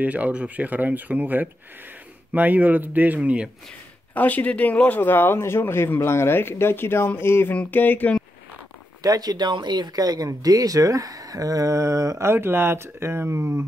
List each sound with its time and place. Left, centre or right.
0.0 s speech: right
4.1 s speech: left
7.5 s a sound: left
9.0 s speech: right